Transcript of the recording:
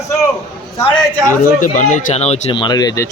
ఈ రోజు అయితే బండ్లు చాలా వచ్చినాయి మార్కెట్ అయితే.